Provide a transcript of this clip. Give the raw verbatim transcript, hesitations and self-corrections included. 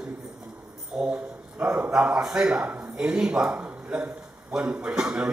O, claro, la parcela, el I V A. La... Bueno, pues me olvido.